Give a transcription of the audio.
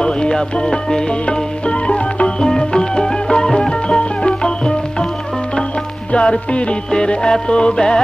লইয়া বুকে। যার পীড়িতের এত।